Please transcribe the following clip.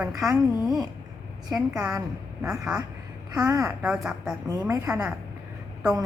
วนข้างนี้เช่นกันนะคะ ถ้าเราจับแบบนี้ไม่ถนัด ตรง